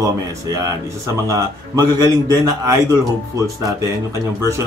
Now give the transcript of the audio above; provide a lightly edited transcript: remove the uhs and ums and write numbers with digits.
Gomez. Ayan, isa sa mga magagaling din na idol hopefuls natin. Yung kanyang version.